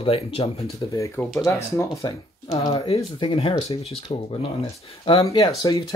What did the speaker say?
And jump into the vehicle, but that's not a thing. It is a thing in Heresy, which is cool, but not in this. Yeah, so you've